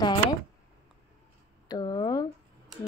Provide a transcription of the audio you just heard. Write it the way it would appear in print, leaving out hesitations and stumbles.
तो।